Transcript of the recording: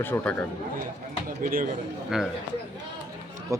টাকা করে। হ্যাঁ। কত?